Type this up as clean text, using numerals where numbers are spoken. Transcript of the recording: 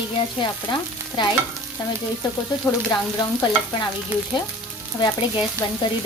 ગયા છે આપણા ફ્રાય. તમે જોઈ શકો છો, થોડું brown brown colour પણ આવી ગયું છે. હવે આપણે ગેસ બંધ કરી.